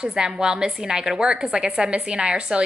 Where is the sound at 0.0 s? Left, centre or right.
Centre.